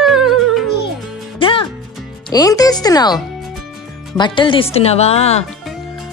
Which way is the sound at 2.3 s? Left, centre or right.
Centre.